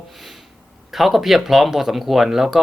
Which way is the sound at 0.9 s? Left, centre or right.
Centre.